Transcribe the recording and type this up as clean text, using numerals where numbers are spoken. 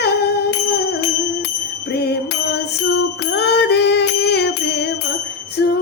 प्रेम सुख दे, प्रेम.